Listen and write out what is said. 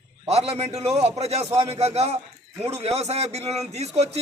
పార్లమెంటులో అప్రజాస్వామికంగా 3 వ్యవసాయ బిల్లులను తీసుకొచ్చి.